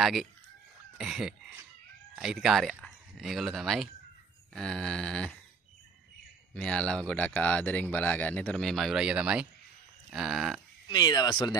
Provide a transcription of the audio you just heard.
යාගේ අයිතිකාරයා. මේගොල්ලෝ තමයි මෙයාලව ගොඩක් ආදරෙන් බලාගන්නේ. ඒතර මේ මයුර අයියා තමයි මේ දවස්වල.